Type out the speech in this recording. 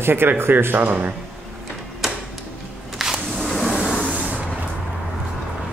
I can't get a clear shot on her.